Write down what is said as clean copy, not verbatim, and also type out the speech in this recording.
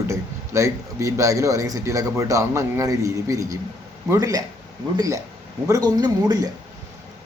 Like been ബാഗിലോ അല്ലെങ്കിൽ സിറ്റിയിലൊക്കെ പോയിട്ട് അണ്ണ അങ്ങനെ ഒരു ഇരിപ്പിരിക്കും. മൂടില്ല, മൂടില്ല, മൂപ്പർക്ക് ഒന്നിനും മൂടില്ല.